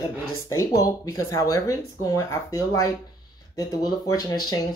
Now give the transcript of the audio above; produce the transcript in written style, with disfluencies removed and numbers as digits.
Just stay woke, because however it's going, I feel like that the Wheel of Fortune has changed.